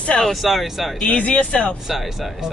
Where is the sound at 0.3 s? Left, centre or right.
Centre.